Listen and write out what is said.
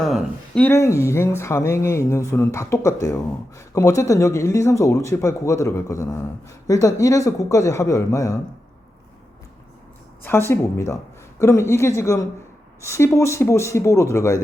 1행, 2행, 3행에 있는 수는 다 똑같대요. 그럼 어쨌든 여기 1, 2, 3, 4, 5, 6, 7, 8, 9가 들어갈 거잖아. 일단 1에서 9까지 합이 얼마야? 45입니다. 그러면 이게 지금 15, 15, 15로 들어가야